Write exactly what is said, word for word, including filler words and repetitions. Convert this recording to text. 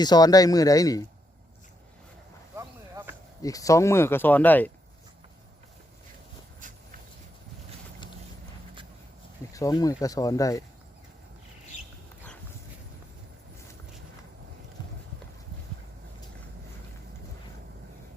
สิสอนได้มือใดนี่ อีกสองมือก็สอนได้ อีกสองมือก็สอนได้